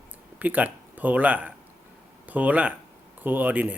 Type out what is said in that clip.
พิกัด polar Polar Coordinate.